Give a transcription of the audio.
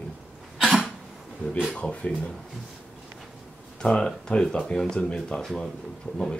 A bit of coughing. 他有打平安针没有打是吗？Not.